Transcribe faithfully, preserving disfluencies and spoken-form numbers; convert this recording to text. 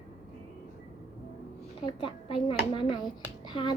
ใครจะไปไหนมาไหนทา